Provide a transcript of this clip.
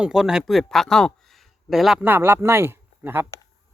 งผลให้พืชผักเฮาได้รับน้ำรับในนะครับ